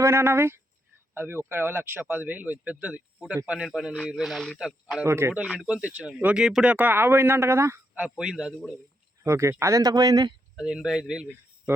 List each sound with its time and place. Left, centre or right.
0.0 s speech: right; by 5.0 s centre
5.0 s speech: right
5.6 s speech: centre
6.7 s speech: right
8.1 s speech: centre
9.2 s speech: right
9.8 s speech: right
10.6 s speech: centre